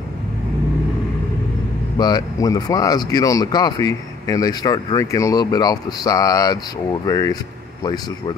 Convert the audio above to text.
But when the flies get on the coffee and they start drinking a little bit off the sides or various places where